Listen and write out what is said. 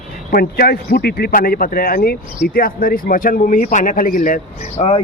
45 फूट इथली पाण्याची पातळी आहे आणि इथे असणारी स्मशानभूमी ही पाण्याखाली गेली आहे.